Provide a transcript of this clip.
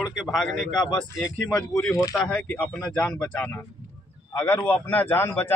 के भागने का बस एक ही मजबूरी होता है कि अपना जान बचाना। अगर वो अपना जान बचा।